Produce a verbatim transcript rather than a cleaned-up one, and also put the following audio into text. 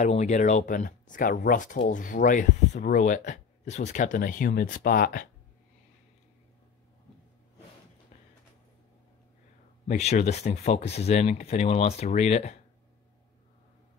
When we get it open, it's got rust holes right through it. This was kept in a humid spot. Make sure this thing focuses in if anyone wants to read it.